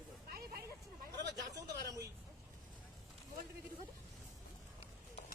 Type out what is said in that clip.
বাইরে বাইরে যাচ্ছে না, বাইরে। আরে ভাই, যাচ্ছ তো বাইরে মুই। মোবাইলটা বেঁধে ঢুকাতো।